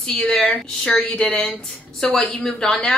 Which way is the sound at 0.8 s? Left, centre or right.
Centre.